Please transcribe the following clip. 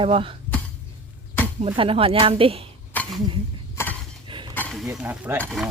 บ่ มันทันหอดยามติ เรียกนักได้พี่น้อง